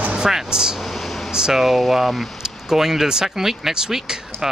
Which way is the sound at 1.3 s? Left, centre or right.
Centre.